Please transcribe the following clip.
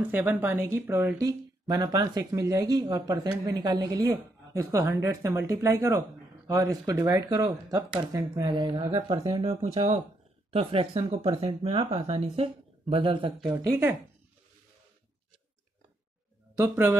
7 पाने की प्रोबेबिलिटी 1/6 मिल जाएगी। और परसेंट में निकालने के लिए इसको 100 से मल्टीप्लाई करो और इसको डिवाइड करो, तब परसेंट में आ जाएगा। अगर परसेंट में पूछा हो तो फ्रैक्शन को परसेंट में आप आसानी से बदल सकते हो, ठीक है। तो।